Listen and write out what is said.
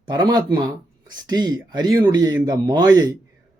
பரமாத்மா ஸ்ரீ அரியனுடைய இந்த மாயை.